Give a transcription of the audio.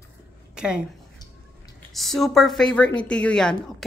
Okay. Super favorite ni Tiyo yan. Okay.